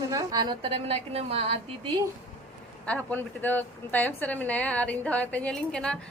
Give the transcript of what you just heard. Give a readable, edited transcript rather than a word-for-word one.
ᱟᱨ ᱱᱚᱛᱮ ᱨᱮ ᱢᱮᱱᱟᱜ ᱠᱤᱱᱟ ᱢᱟ ᱟᱨ ᱫᱤᱫᱤ, ᱟᱨ ᱦᱚᱯᱚᱱ ᱵᱤᱴᱤ ᱫᱚ ᱛᱟᱭᱚᱢ ᱥᱮᱫ ᱨᱮ ᱢᱮᱱᱟᱭᱟ, ᱟᱨ ᱤᱧ ᱫᱚ ᱦᱚᱸᱜᱼᱚᱭ ᱯᱮ ᱧᱮᱞᱤᱧ ᱠᱟᱱᱟ᱾